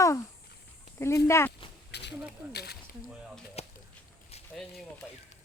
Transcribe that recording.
Oh, Linda. Ayan yung mapait.